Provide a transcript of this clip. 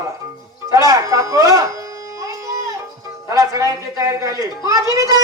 चला काकू, चला, सगळ्यांची तयारी झाली. माझी बी.